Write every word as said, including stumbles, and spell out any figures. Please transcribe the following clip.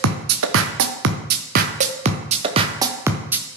(no speech)